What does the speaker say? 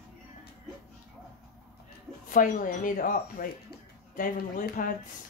Finally, I made it up. Right, dive on the lily pads.